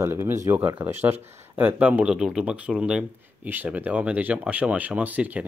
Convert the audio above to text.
Talebimiz yok arkadaşlar. Evet, ben burada durdurmak zorundayım. İşleme devam edeceğim. Aşama aşama sirkenin.